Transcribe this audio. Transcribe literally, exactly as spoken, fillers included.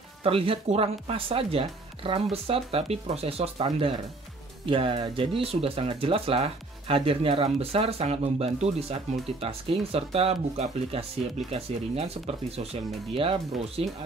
Terlihat kurang pas saja, RAM besar tapi prosesor standar. Ya, jadi sudah sangat jelas lah, hadirnya RAM besar sangat membantu di saat multitasking serta buka aplikasi-aplikasi ringan seperti sosial media, browsing,